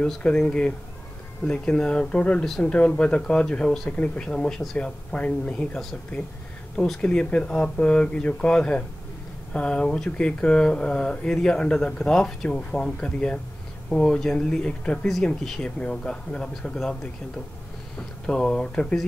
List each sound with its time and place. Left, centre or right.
0.0 s speech: centre
3.9 s speech: left
4.3 s speech: centre
6.8 s speech: centre
15.4 s speech: centre
18.2 s speech: centre